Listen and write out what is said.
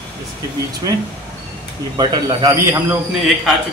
इसके बीच में ये बटर लगा। अभी हम लोग ने एक खा चुके।